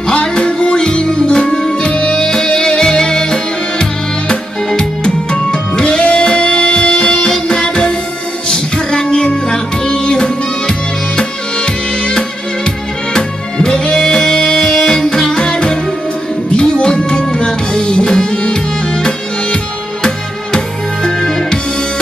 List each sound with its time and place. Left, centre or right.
0.0 s music: left